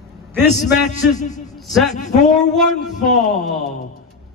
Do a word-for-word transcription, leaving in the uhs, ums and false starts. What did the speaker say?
This match is set for one fall.